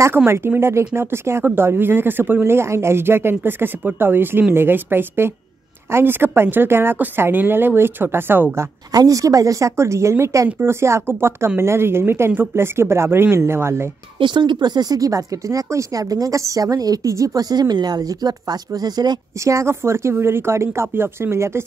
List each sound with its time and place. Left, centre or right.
0.6 s speech: right
8.9 s speech: right
10.6 s speech: right
14.9 s a woman's voice: right
18.0 s a woman's voice: right
19.7 s speech: right